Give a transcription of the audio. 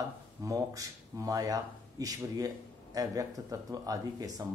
मोक्ष, माया, ईश्वरीय अव्यक्त तत्व आदि के संबंध।